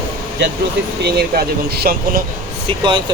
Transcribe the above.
Zardozi spring এর কাজ এবং সম্পূর্ণ সিকোয়েন্স।